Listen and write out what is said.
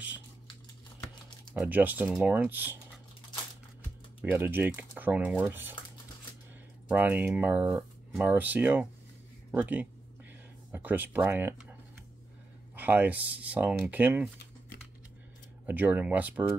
A Justin Lawrence. We got a Jake Cronenworth. Ronnie Mauricio, rookie. A Chris Bryant. Hai Song Kim. A Jordan Westberg.